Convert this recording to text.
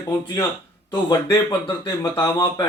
پہنچیاں توں وڈے پدھر تے ماتاواں۔